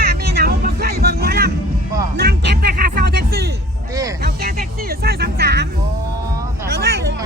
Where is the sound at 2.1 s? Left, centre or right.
Right.